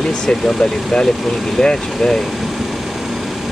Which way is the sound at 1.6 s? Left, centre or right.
Centre.